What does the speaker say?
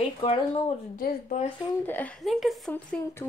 I don't know what it is, but I think it's something to.